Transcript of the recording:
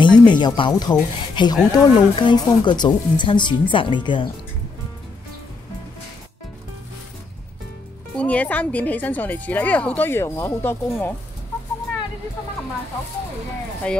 美味又飽肚，係好多老街坊嘅早午餐選擇嚟㗎。半夜3點起身上嚟煮啦，因為好多羊我，好多工我。開工啦！呢啲心冚唪唥手工嚟嘅。係。